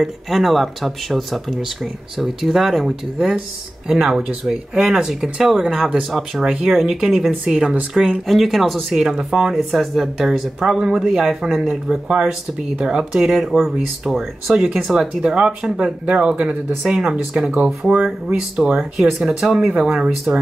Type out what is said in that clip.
And a laptop shows up on your screen. So we do that and we do this, and now we just wait. And as you can tell, we're gonna have this option right here, and you can even see it on the screen, and you can also see it on the phone. It says that there is a problem with the iPhone and it requires to be either updated or restored. So you can select either option, but they're all gonna do the same. I'm just gonna go for restore. Here it's gonna tell me if I wanna restore.